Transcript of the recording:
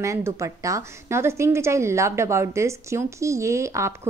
And dupatta. Now the thing which I loved about this, क्योंकि ये आपको